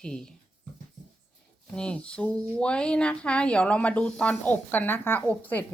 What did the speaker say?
นี่สวยนะคะ เดี๋ยวเรามาดูตอนอบกันนะคะ อบเสร็จ